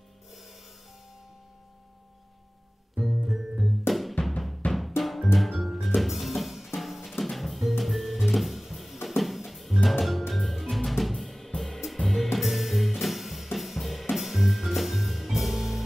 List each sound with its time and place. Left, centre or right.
3.3 s music: centre
3.5 s music: centre
4.2 s drum: left
5.0 s music: centre
9.8 s drum kit: centre
12.0 s music: centre